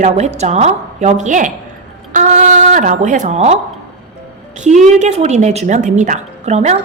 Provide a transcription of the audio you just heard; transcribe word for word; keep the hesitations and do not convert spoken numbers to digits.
라고 했죠. 여기에 아 라고 해서 길게 소리 내주면 됩니다. 그러면.